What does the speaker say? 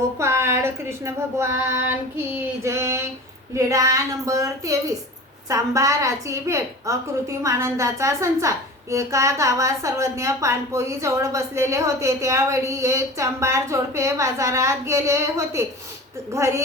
गोपाळ कृष्ण भगवान की जय. लीळा नंबर 23. चांभाराची भेट. अकृत्रिम आनंदाचा संचार. एका गावात सर्वज्ञ पानपोईजवळ बसलेले होते. त्यावेळी एक चांभार जोडपे बाजारात गेले होते. घरी.